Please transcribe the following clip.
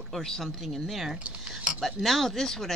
or something in there. But now this what